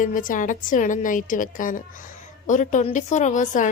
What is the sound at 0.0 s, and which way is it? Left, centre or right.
A woman's voice, left.